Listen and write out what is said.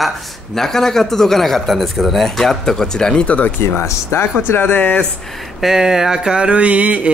なかなか届かなかったんですけどね、やっとこちらに届きました。こちらです。明るい、